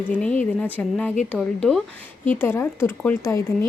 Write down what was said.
ಇದನ್ನು ಚೆನ್ನಾಗಿ ತೊಳೆದು ಈ ಥರ ತುರ್ಕೊಳ್ತಾ ಇದ್ದೀನಿ.